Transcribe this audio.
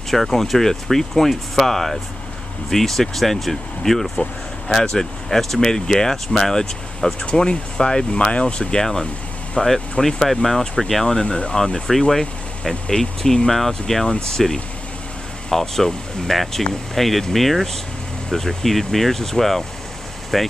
Charcoal interior, 3.5 V6 engine, beautiful. Has an estimated gas mileage of 25 miles a gallon, 25 miles per gallon on the freeway, and 18 miles a gallon city. Also matching painted mirrors. Those are heated mirrors as well. Thank